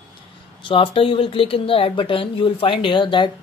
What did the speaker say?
So after you will click in the add button, you will find here that